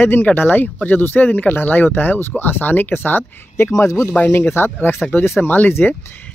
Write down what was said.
दिन का ढलाई और जो दूसरे दिन का ढलाई होता है उसको आसानी के साथ एक मजबूत बाइंडिंग के साथ रख सकते हो। जैसे मान लीजिए।